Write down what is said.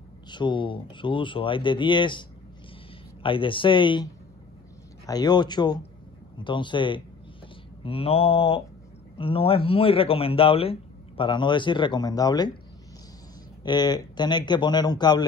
su uso. Hay de 10, hay de 6, hay 8. Entonces no es muy recomendable, para no decir recomendable, tener que poner un cable.